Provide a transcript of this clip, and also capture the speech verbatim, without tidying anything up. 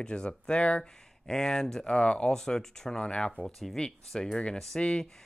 Which is up there, and uh, also to turn on Apple T V. So you're gonna see